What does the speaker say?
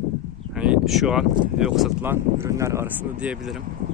Hani şu an yok satılan ürünler arasında diyebilirim.